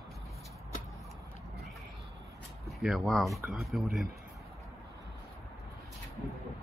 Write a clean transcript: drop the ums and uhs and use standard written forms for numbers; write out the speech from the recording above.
Yeah, wow, look at that building.